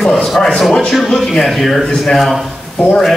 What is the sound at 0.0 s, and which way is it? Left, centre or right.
Speech, centre.